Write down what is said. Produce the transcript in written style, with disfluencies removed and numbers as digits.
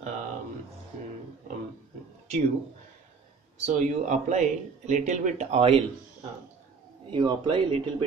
tube. So you apply little bit oil.